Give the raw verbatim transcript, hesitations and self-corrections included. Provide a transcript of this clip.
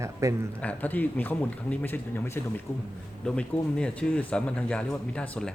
เป็น อ่าถ้าที่มีข้อมูลครั้งนี้ไม่ใช่ยังไม่ใช่โดมิกุมโดมิกุมเนี่ยชื่อสามัญทางยาเรียกว่ามิดาโซแลม